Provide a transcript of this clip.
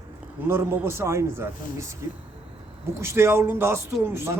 Bunların babası aynı zaten miskil. Bu kuş da yavruluğunda hasta olmuştu.